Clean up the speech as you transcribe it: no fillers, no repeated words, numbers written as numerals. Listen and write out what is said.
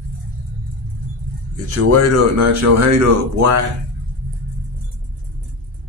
Get your weight up, not your hate up, boy.